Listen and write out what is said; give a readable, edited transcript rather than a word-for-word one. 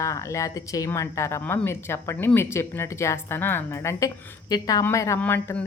లేకపోతే చేయమంటారమ్మా, మీరు చెప్పండి, మీరు చెప్పినట్టు చేస్తాను అని అన్నాడు. అంటే ఇట్టా అమ్మాయి రమ్మంటుంది.